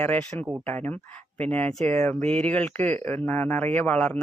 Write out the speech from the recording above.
Aeration കൂട്ടാനും പിന്നെ വേരുകൾക്ക് നിറയെ വളർന്ന്.